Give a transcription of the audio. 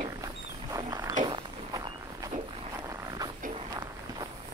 (no speech)